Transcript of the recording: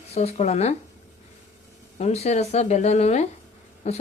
ಸೋಸ್ಕೊಳ್ಳೋಣ. ಹುಣಸೆ ರಸ ಬೆಲ್ಲನೂ.